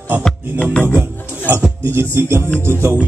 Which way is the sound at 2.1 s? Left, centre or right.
Right.